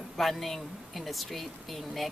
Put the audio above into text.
Running in the street, being naked.